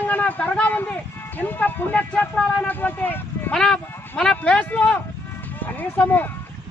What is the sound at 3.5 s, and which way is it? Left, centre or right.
Speech, centre.